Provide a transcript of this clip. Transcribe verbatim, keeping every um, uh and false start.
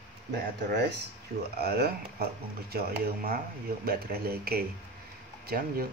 Base address U R L បើកវង់ក្រចកយើងមកយើង base address លើគេអញ្ចឹងយើង។